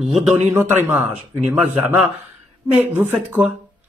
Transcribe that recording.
Vous donnez une autre image, une image زعما, mais vous faites quoi?